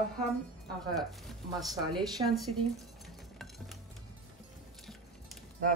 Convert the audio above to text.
هم هغه مسالې شیان چې دي. دا.